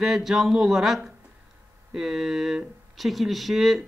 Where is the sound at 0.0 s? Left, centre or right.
Centre.